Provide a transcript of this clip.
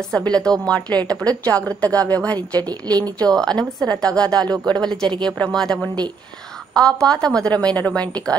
సభ్యులతో మాట్లాడేటప్పుడు జాగ్రత్తగా వ్యవహరించండి. లేనిచో అనవసర తగాదాలు, గొడవలు జరిగే ప్రమాదం ఉంది. ఆ పాత మధురమైన రొమాంటిక్.